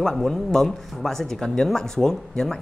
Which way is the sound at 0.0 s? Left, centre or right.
Centre.